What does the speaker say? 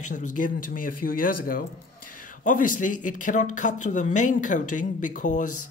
That was given to me a few years ago. Obviously, it cannot cut through the main coating because